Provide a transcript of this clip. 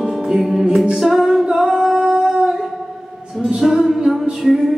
仍然想改，沉進暗處。